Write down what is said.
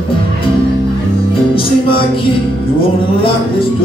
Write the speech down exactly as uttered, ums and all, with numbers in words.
You see my key, you won't unlock this door.